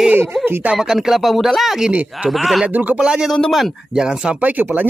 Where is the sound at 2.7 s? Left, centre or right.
Right.